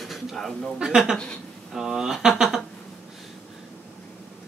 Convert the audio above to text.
I don't know, man.